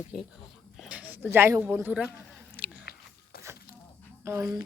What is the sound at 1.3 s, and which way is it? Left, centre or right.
Speech, right.